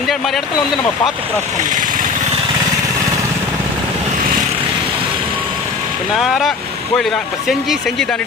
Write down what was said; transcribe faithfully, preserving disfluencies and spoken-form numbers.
இந்த மாதிரி இடத்துல வந்து நம்ம பார்த்து கிராஸ் பண்ணணும். இப்போ நேராக கோயில் தான். இப்போ செஞ்சி செஞ்சி தாண்டி.